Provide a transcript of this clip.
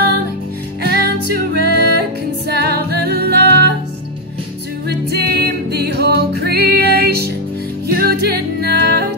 And to reconcile the lost, to redeem the whole creation. You did not.